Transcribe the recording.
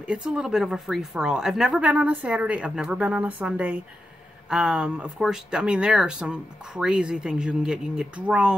It's a little bit of a free-for-all. I've never been on a Saturday. I've never been on a Sunday. Of course, I mean, there are some crazy things you can get. You can get drones.